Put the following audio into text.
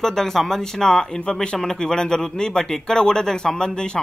దానికి సంబంధించిన ఇన్ఫర్మేషన్ మనకు ఇవ్వడం జరుగుతుంది. బట్ ఎక్కడ కూడా దానికి సంబంధించిన